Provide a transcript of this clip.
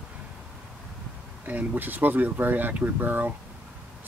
and which is supposed to be a very accurate barrel.